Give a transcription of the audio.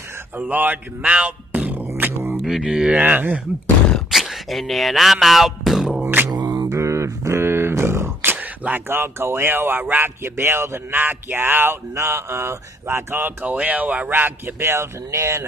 A large amount. And then I'm out. Like Uncle L, I rock your bells and knock you out. Nuh-uh. Like Uncle L, I rock your bells and then